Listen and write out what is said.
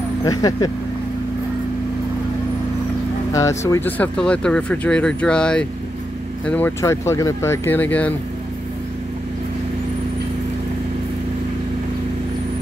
So we just have to let the refrigerator dry, and then we'll try plugging it back in again.